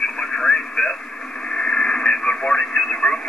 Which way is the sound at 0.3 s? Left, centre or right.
Centre.